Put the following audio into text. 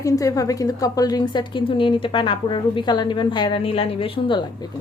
কিন্তু এভাবে কিন্তু কাপল রিং সেট কিন্তু নিয়ে নিতে পারেন। আপুরা রুবি কালার নেবেন, ভাইয়ারা নীলা নিবে, সুন্দর লাগবে।